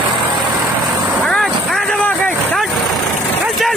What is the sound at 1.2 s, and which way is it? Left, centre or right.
Vehicle, centre.